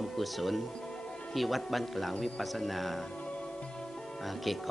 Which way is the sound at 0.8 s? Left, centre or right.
Centre.